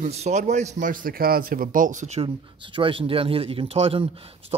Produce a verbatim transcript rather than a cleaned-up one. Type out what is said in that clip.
Sideways, most of the cars have a bolt situ situation down here that you can tighten, stop.